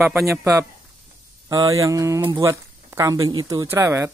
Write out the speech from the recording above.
Penyebab yang membuat kambing itu cerewet?